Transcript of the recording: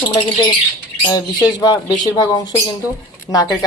তোমরা কিন্তু এই বিশেষ বা বেশিরভাগ অংশ কিন্তু নাকের।